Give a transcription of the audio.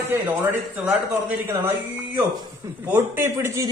ഇത് ഓൾറെഡി ചെറുതായിട്ട് തുറന്നിരിക്കുന്നതാണ്. അയ്യോ, പൊട്ടി പിടിച്ചിരിക്കുന്നു.